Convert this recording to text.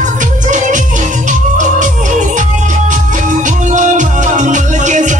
फूलों।